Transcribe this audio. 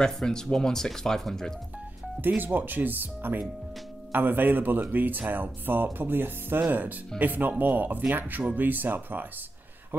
Reference 116500. These watches, I mean, are available at retail for probably a third, if not more, of the actual resale price.